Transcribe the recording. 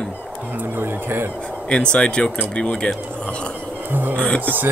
No, you can't. Inside joke nobody will get.